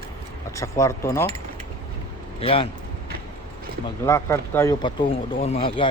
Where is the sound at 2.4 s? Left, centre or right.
Centre.